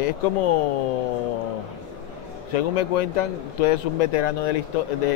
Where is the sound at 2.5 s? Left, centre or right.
Left.